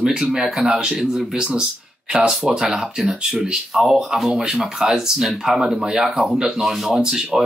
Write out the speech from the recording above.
Mittelmeer, Kanarische Insel, Business Class Vorteile habt ihr natürlich auch, aber um euch mal Preise zu nennen, Palma de Mallorca 199 Euro.